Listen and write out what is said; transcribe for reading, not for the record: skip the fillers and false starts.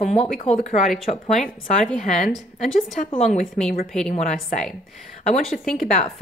On what we call the karate chop point, side of your hand, and just tap along with me, repeating what I say. I want you to think about